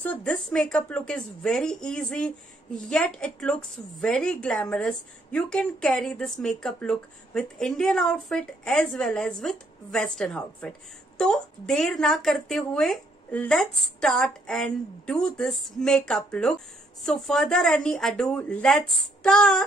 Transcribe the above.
So this makeup look is very easy, yet it looks very glamorous. You can carry this makeup look with Indian outfit as well as with Western outfit. तो देर ना करते हुए let's start and do this makeup look. So further any ado, let's start.